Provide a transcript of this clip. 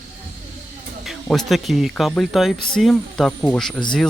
Ось такий кабель Type-C, також зі